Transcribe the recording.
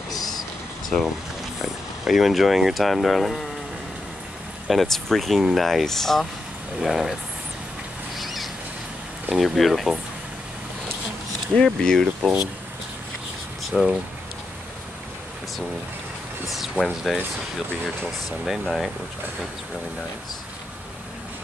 So, are you enjoying your time, darling? And it's freaking nice. Oh, the weather is And you're beautiful. Nice. You're beautiful. So, this is Wednesday, so she'll be here till Sunday night, which I think is really nice.